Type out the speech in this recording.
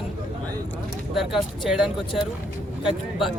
దరఖాస్తు చేయడానికి వచ్చారు.